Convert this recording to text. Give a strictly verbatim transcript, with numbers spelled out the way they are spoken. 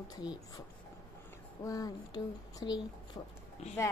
Three, four. One, two, three, four.